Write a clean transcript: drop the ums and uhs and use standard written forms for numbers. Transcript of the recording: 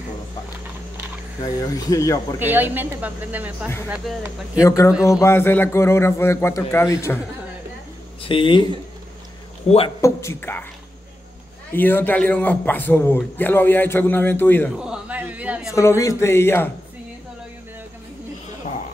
Todos los pasos. Yo, porque yo inventé para aprenderme pasos rápido de cualquier. Yo creo que vos vas a ser la coreógrafo de 4K, bicha. Sí. Juepuchica. ¿Y de dónde salieron los pasos vos? ¿Ya lo había hecho alguna vez en tu vida? No, mamá, en mi vida había Solo viste y ya. Sí, solo vi un video que me enseñó.